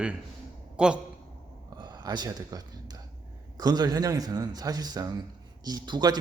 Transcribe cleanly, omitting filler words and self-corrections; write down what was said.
꼭 아셔야 될 것 같습니다. 건설 현장에서는 사실상 이 두 가지.